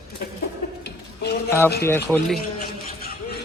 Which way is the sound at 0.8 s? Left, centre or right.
Left.